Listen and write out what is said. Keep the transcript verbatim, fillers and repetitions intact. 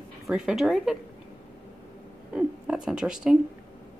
Refrigerated? Hmm, that's interesting.